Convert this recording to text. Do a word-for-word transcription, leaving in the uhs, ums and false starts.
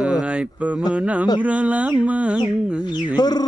Ai pemenam relamang.